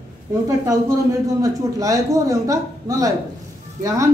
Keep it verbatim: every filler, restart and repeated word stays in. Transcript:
एउटा टाउको र मेरुदण्डमा चोट लागेको र एउटा नलागेको। यहाँ।